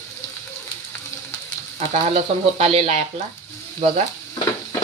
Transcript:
आता हा लसूण होत आलेला आहे आपला, बघा.